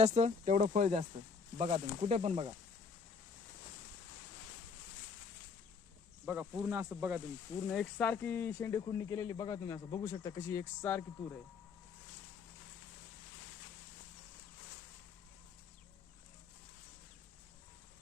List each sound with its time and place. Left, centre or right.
0.0 s speech: right
6.2 s speech: centre